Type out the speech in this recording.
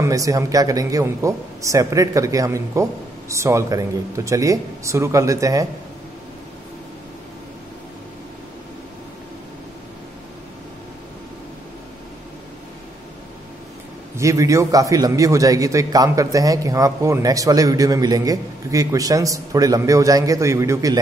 में से हम क्या करेंगे, उनको सेपरेट करके हम इनको सॉल्व करेंगे। तो चलिए शुरू कर लेते हैं। ये वीडियो काफ़ी लंबी हो जाएगी, तो एक काम करते हैं कि हम आपको नेक्स्ट वाले वीडियो में मिलेंगे, क्योंकि ये क्वेश्चंस थोड़े लंबे हो जाएंगे तो ये वीडियो की।